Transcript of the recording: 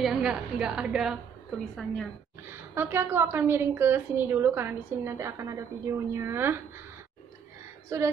Ya, nggak ada tulisannya. Oke, aku akan miring ke sini dulu karena di sini nanti akan ada videonya. Sudah.